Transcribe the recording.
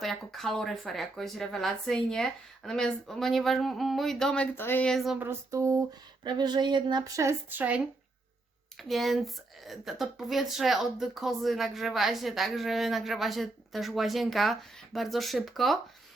To jako kaloryfer jakoś rewelacyjnie. Natomiast ponieważ mój domek to jest po prostu prawie że jedna przestrzeń, więc to powietrze od kozy nagrzewa się tak, że nagrzewa się też łazienka bardzo szybko.